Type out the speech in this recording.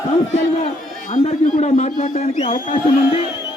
సంస్థలుగా అందరికీ కూడా మాట్లాడడానికి అవకాశం ఉంది.